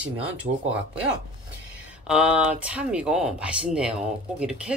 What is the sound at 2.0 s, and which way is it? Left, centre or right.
Speech, centre.